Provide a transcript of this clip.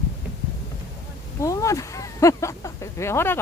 어머나. 왜 허락.